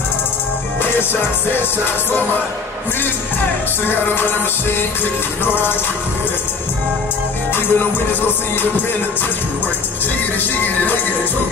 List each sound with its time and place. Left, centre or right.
7.5 s music: left